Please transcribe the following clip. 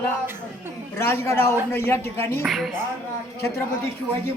राजगडावरनं या ठिकाणी छत्रपती शिवाजी.